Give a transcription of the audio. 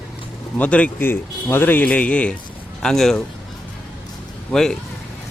மதுரையிலேயே அங்கே.